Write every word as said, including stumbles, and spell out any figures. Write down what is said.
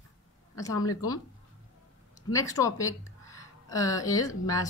Assalamu alaikum. Next topic uh, is mass.